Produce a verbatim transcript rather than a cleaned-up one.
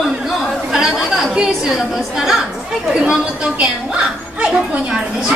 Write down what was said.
の体が九州だとしたら、熊本県はどこにあるでしょう。